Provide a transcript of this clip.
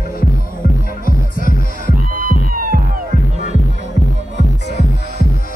One more time. One more time.